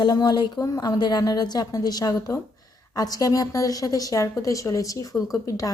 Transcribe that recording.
আসসালামু আলাইকুম, আমাদের রান্নার রাজ্যে আপনাদের স্বাগতম। আজকে আমি আপনাদের সাথে শেয়ার করতে চলেছি ফুলকপির।